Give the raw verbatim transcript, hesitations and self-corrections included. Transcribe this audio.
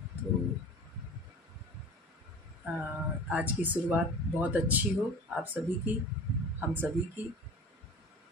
तो आज की शुरुआत बहुत अच्छी हो आप सभी की, हम सभी की।